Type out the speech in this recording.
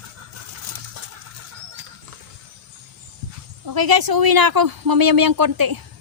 Okay guys, uwi na ako. Mamaya-mayang konti.